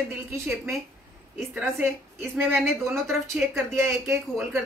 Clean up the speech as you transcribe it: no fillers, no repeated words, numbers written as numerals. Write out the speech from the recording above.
दिल की शेप में इस तरह से। इसमें मैंने दोनों तरफ छेद कर दिया, एक एक होल कर।